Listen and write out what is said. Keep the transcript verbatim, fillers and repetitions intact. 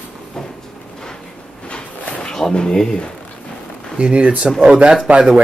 Promenade. You needed some. Oh, that's, by the way.